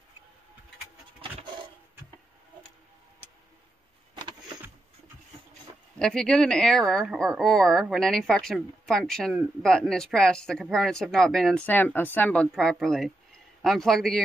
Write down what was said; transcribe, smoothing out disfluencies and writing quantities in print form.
If you get an error or when any function button is pressed, the components have not been assembled properly. Unplug the